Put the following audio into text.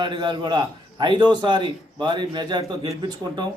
గారు కూడా ఐదోసారి భారీ మెజార్టీతో గెలిపించుకుంటాం.